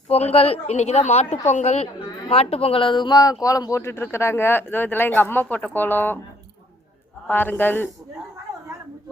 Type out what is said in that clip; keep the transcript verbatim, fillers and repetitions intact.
பொங்கல் இன்னைக்கு தான் மாட்டு பொங்கல். மாட்டு பொங்கல் அதுவுமா கோலம் போட்டுட்டு இருக்கிறாங்க. இதோ இதெல்லாம் எங்கள் அம்மா போட்ட கோலம் பாருங்கள்.